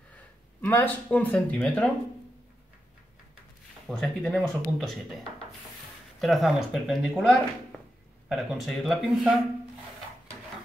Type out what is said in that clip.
Más un centímetro. Pues aquí tenemos el punto 7. Trazamos perpendicular para conseguir la pinza.